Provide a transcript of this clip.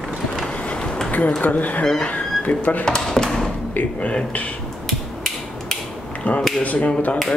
क्योंकि कल है पेपर। एक मिनट, हाँ तो जैसे कि मैं बता रहा था।